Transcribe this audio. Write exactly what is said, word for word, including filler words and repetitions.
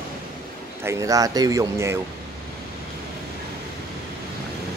thì người ta tiêu dùng nhiều.